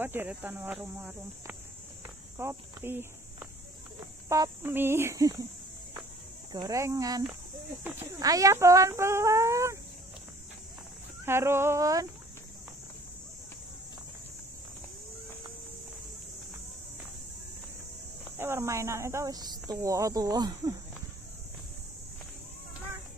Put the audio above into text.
Deretan warung-warung kopi, pop mie, gorengan. Ayah pelan-pelan. Harun. Permainan itu wis tua-tua.